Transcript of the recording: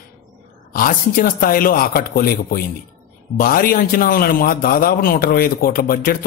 ఆశించిన స్థాయిలో ఆకట్టుకోలేకపోయింది. భారీ అంచనాల నడుమ దాదాపు 125 కోట్ల బడ్జెట్.